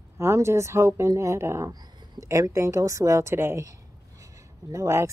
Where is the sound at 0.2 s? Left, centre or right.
Right.